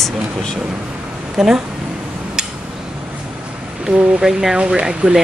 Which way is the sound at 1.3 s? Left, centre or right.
Centre.